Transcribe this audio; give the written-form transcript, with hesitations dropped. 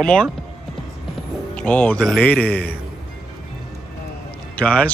More? Oh, the lady. Guys,